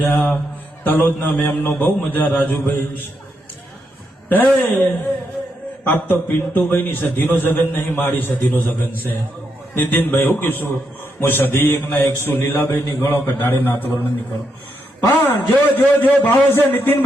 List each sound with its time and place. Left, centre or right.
0.0 s a man's voice: left
4.3 s a man's voice: left
15.1 s a man's voice: left